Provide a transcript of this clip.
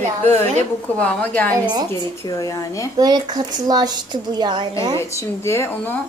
Evet, böyle bu kıvama gelmesi gerekiyor yani. Böyle katılaştı bu yani. Evet, şimdi onu